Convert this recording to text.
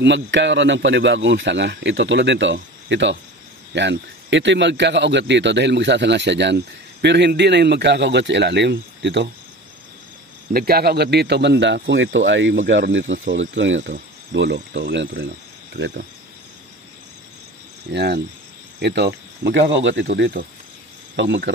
Magkakaroon ng panibagong sanga. Ito tulad nito. Ito. Yan. Ito'y magkakaugat dito dahil magsasanga siya dyan. Pero hindi na yung magkakaugat sa ilalim. Dito. Nagkakaugat dito banda kung ito ay magkaroon dito ng solid. Ito, ito. Dulo. Ito, ganito rin. Ito, ito. Yan. Ito, magkakaugat ito dito. Pag magkaroon